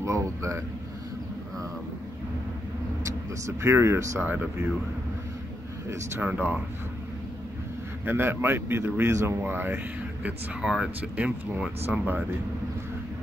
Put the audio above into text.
Low that the superior side of you is turned off. And that might be the reason why it's hard to influence somebody.